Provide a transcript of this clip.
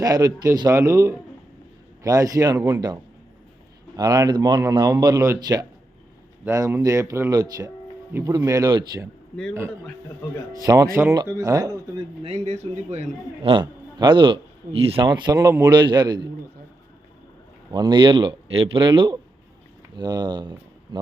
ఒకసారి వస్తే చాలు కాశీ అనుకుంటాం. అలాంటిది మొన్న నవంబర్లో వచ్చా, దాని ముందు ఏప్రిల్లో వచ్చా, ఇప్పుడు మేలో వచ్చాను. నేను కూడా సంవత్సరంలో 9 డేస్ ఉండిపోయాను. కాదు, ఈ సంవత్సరంలో మూడోసారి ఇది. మూడోసారి. 1 ఇయర్లో ఏప్రిల్.